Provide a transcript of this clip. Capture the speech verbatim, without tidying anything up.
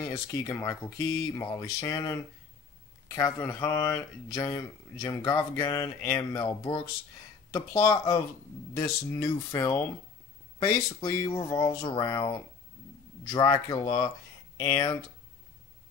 Is Keegan-Michael Key, Molly Shannon, Kathryn Hahn, Jim, Jim Gaffigan, and Mel Brooks. The plot of this new film basically revolves around Dracula and